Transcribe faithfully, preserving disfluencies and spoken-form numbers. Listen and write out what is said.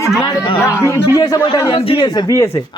BSA battalion, BSA, BSA.